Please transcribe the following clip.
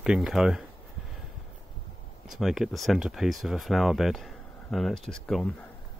Ginko to make it the centerpiece of a flower bed, and it's just gone.